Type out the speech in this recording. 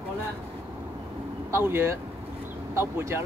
個咧兜嘢兜背脊。